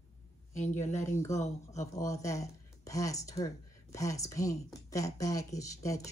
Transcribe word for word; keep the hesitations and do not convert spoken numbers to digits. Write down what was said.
And you're letting go of all that past hurt, past pain, that baggage that